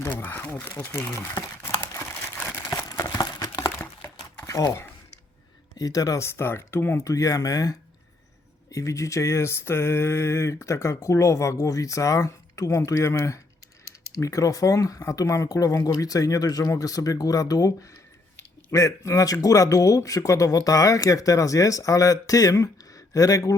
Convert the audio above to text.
Dobra, otworzymy. O! I teraz tak, tu montujemy i widzicie, jest taka kulowa głowica. Tu montujemy mikrofon, a tu mamy kulową głowicę i nie dość, że mogę sobie góra-dół, znaczy góra-dół, przykładowo tak, jak teraz jest, ale tym reguluję.